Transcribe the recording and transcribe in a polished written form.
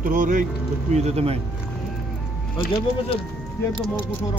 Turavering, bitmaydi demang. Agar bo'lmasa, bu yerda mol qo'shaveramiz.